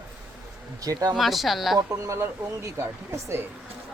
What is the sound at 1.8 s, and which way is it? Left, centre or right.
Speech, right.